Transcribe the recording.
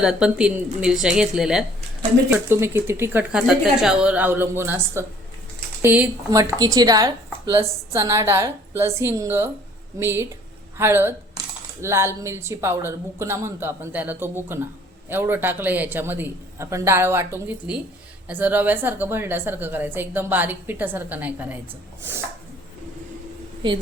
त्यात पण तीन मिरच्या घेतलेल्या आहेत. तुम्ही किती तिखट खातात त्याच्यावर अवलंबून असतं. ही मटकीची डाळ प्लस चणा डाळ प्लस हिंग, मीठ, हळद, लाल मिरची पावडर, बुकना म्हणतो आपण त्याला, तो बुकना एवढं टाकलं याच्यामध्ये. आपण डाळ वाटून घेतली. असं रव्यासारखं भरड्यासारखं करायचं, एकदम बारीक पिठासारखं नाही करायचं. हे.